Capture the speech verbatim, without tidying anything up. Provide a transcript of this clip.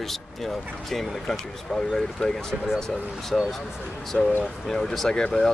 You know, team in the country is probably ready to play against somebody else other than themselves. So, uh, you know, we're just like everybody else.